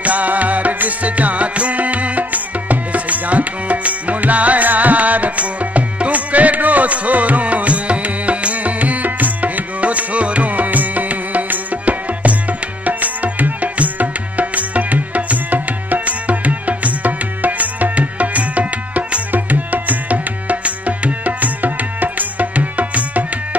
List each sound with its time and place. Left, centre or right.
0.0 s music: right